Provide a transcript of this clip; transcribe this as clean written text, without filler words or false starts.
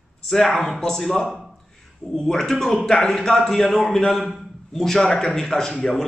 ساعة متصلة، واعتبروا التعليقات هي نوع من المشاركة النقاشية.